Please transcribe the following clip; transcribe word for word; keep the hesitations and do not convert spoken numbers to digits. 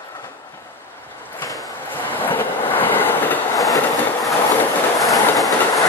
(no speech)